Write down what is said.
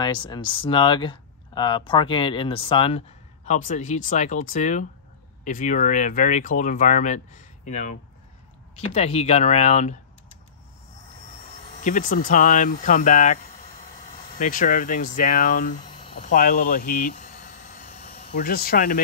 Nice and snug. Parking it in the sun helps it heat cycle too. If you are in a very cold environment, you know, keep that heat gun around. Give it some time, come back, make sure everything's down, apply a little heat. We're just trying to make